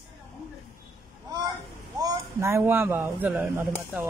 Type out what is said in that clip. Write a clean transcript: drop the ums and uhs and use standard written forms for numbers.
91 ပါ။ ဦးဇင်းလည်း နောက်တစ်မှတ်တက်။